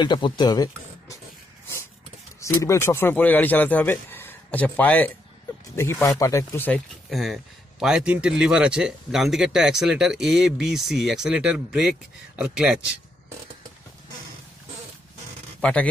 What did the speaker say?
বেল্টটা পরতে হবে, seat belt সবসময় পরে গাড়ি চালাতে হবে। আচ্ছা, পায়ে দেখি, পাটা একটু সাইড, হ্যাঁ, পায়ে তিনটে লিভার আছে, ডান দিকেরটা accelerator, A B C, accelerator, brake R clutch. পাটাকে।